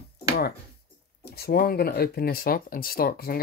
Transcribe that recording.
Right, so I'm going to open this up and start, because I'm